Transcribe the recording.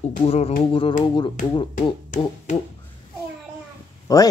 उगुरो रो, उगुरो रो, उगुरो, उगुरो, ओ, ओ, ओ। ओए।